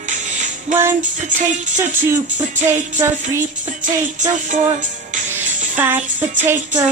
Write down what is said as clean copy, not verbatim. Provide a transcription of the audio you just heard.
1 potato, 2 potato, 3 potato, 4, 5 potato.